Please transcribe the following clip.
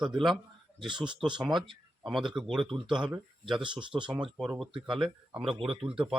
দিলাম যে সুস্থ সমাজ আমাদেরকে গড়ে তুলতে হবে, যাতে সুস্থ সমাজ পরবর্তীকালে আমরা গড়ে তুলতে পারি।